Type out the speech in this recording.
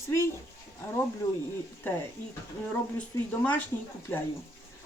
Свій, роблю і те, і роблю свій домашній і купляю.